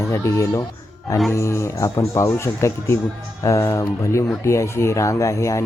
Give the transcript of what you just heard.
गेलो आणि आपण पाहू शकता किती भली मोठी अशी रांग आहे. आणि.